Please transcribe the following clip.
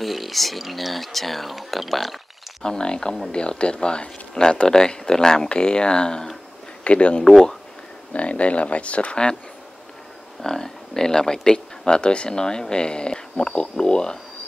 Vị xin chào các bạn. Hôm nay có một điều tuyệt vời là tôi đây, tôi làm cái đường đua. Đấy, đây là vạch xuất phát, đây là vạch đích, và tôi sẽ nói về một cuộc đua.